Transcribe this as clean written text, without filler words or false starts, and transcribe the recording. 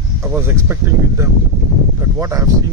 I was expecting with them that what I have seen.